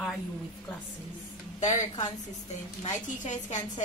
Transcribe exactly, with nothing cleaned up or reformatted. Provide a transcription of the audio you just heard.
Are you with classes? Very consistent. My teachers can tell.